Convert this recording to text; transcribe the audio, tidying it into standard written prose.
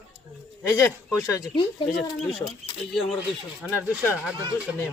এই যে পয়সা, এই যে 200। এই যে আমার 200। আনার 200, আর 200 নেই।